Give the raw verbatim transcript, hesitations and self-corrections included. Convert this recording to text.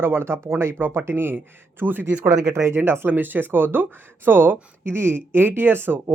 వాళ్ళు తప్పకుండా ఈ ప్రాపర్టీని చూసి తీసుకోవడానికి ట్రై చేయండి, అసలు మిస్ చేసుకోవద్దు. సో ఇది ఎయిట్ ఇయర్స్.